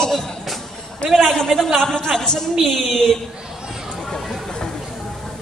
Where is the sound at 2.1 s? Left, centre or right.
Centre.